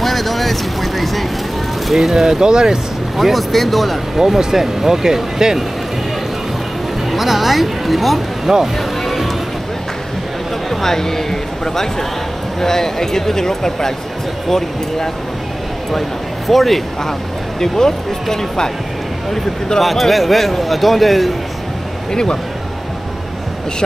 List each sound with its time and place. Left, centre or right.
0.0 s a sound: centre
1.9 s speech: centre
2.2 s speech: right
3.2 s a man's voice: centre
4.4 s speech: centre
7.1 s a man's voice: centre
8.5 s speech: centre
9.0 s music: centre
10.7 s speech: centre
16.4 s a man's voice: centre
17.6 s speech: centre
19.8 s a man's voice: centre
22.1 s speech: left